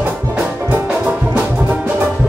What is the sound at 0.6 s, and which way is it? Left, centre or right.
Music, right.